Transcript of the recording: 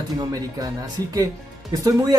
Latinoamericana. Así que estoy muy